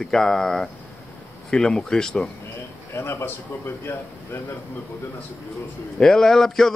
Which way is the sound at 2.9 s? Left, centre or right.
Left.